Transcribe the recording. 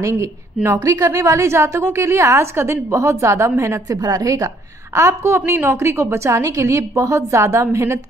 जानेंगे। नौकरी करने वाले जातकों के लिए आज का दिन बहुत ज्यादा मेहनत से भरा रहेगा। आपको अपनी नौकरी को बचाने के लिए बहुत ज्यादा मेहनत।